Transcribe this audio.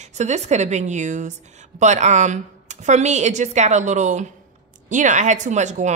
So this could have been used, but for me, it just got a little, you know, I had too much going